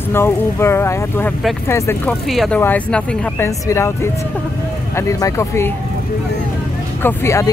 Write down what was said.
No Uber, I had to have breakfast and coffee, otherwise nothing happens without it. I need my coffee. Coffee addict.